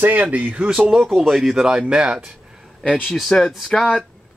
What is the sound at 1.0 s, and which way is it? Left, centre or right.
Speech, centre.